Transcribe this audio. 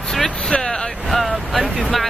Rich aunties معنا.